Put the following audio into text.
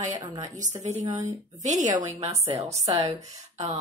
I'm not used to videoing myself. So